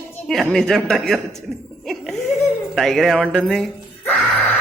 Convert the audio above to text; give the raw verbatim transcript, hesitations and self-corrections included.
నిజం టైగర్ వచ్చింది. టైగర్ ఏమంటుంది?